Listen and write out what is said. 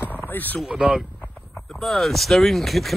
They sort of know. The birds, they're in.